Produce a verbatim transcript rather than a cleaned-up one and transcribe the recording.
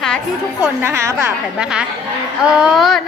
คะที่ทุกคนนะคะแบบเห็นไหมคะ เออ